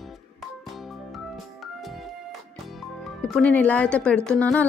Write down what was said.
ఇప్పుడు నేను ఎలా అయితే పెడుతున్నానో అలా.